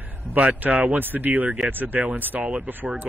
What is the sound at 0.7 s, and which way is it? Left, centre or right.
Speech, right.